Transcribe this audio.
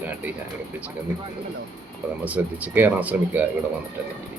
ഹാങ്ങിങ് ബ്രിഡ്ജൊക്കെ നിൽക്കുന്നത്. അപ്പോൾ നമ്മൾ ശ്രദ്ധിച്ച് കയറാൻ ശ്രമിക്കുക ഇവിടെ വന്നിട്ടുണ്ടെങ്കിൽ.